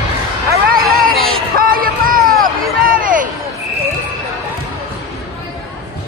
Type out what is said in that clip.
All right, ladies, call your ball. Be ready.